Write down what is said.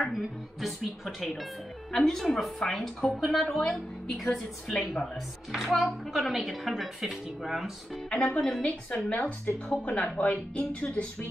The sweet potato filling. I'm using refined coconut oil because it's flavorless. Well, I'm gonna make it 150 grams, and I'm gonna mix and melt the coconut oil into the sweet